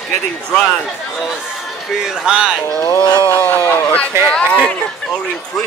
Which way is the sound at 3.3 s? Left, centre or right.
Left.